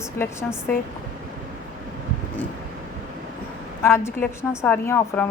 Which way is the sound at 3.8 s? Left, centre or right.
Centre.